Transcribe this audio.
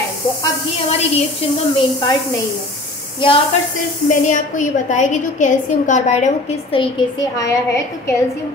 तो अब ये हमारी रिएक्शन का मेन पार्ट नहीं है, यहाँ पर सिर्फ मैंने आपको ये बताया कि जो कैल्शियम कार्बाइड है वो किस तरीके से आया है। तो कैल्शियम